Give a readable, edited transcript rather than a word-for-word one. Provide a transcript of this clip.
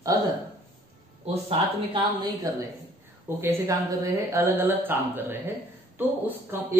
अगर वो साथ में काम नहीं कर रहे हैं, वो कैसे काम कर रहे हैं, अलग अलग काम कर रहे हैं, तो उस